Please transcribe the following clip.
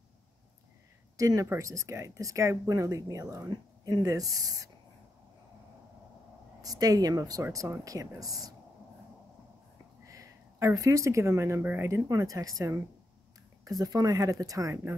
Didn't approach this guy. This guy wouldn't leave me alone in this stadium of sorts on campus. I refused to give him my number. I didn't want to text him because the phone I had at the time, now